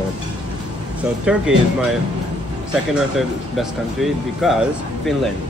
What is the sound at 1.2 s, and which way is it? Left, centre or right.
Speech, centre.